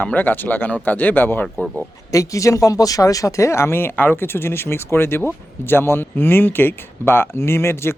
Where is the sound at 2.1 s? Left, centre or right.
Left.